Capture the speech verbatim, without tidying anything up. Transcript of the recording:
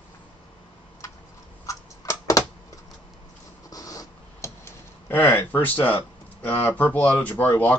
All right, first up, uh, purple auto Jabari Walker.